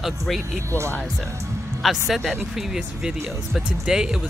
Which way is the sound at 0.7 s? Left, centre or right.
Right.